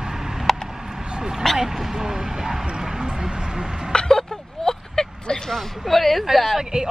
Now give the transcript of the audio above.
Shoot, now I have to go back. What? What's wrong? What is that? I just ate